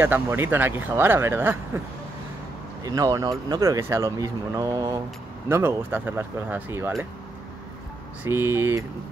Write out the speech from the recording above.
Tan bonito en Akihabara, ¿verdad? No, no, no creo que sea lo mismo, no, no me gusta hacer las cosas así, ¿vale? Si.